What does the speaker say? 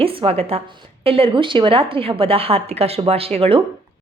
ಸ್ವಾಗತ. ಎಲ್ಲರಿಗೂ ಶಿವರಾತ್ರಿ ಹಬ್ಬದ ಹಾರ್ದಿಕ ಶುಭಾಶಯಗಳು.